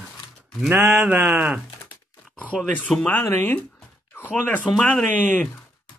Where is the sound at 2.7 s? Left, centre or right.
Left.